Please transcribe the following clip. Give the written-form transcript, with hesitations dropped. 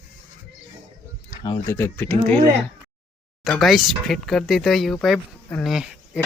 આવી રીતે કંઈક ફિટિંગ કર્યું. તો ગાઈસ, ફિટ કરી દીધો you pipe અને એક.